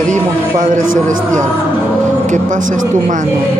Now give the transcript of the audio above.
Pedimos, Padre Celestial, que pases tu mano.